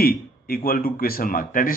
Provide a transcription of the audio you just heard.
Equal to question mark. That is.